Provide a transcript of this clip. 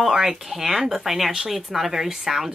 Or I can, but financially it's not a very sound